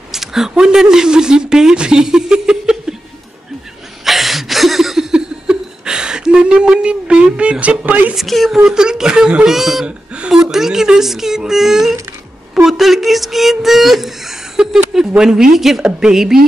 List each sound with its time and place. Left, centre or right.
0.1 s speech: centre
4.0 s a sound: centre
5.1 s a sound: right
7.3 s speech: right
8.5 s speech: centre
9.5 s speech: centre
9.8 s speech: right
10.3 s speech: centre